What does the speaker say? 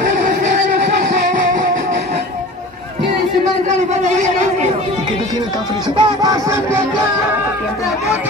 Quédense más los batalleros. ¿Y qué te tiene tan feliz? Va pasando acá la moto.